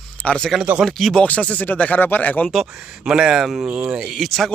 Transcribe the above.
আর সেখানে তখন কি বক্স আছে সেটা দেখার ব্যাপার। এখন তো মানে ইচ্ছা।